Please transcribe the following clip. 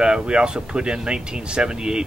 We also put in 1978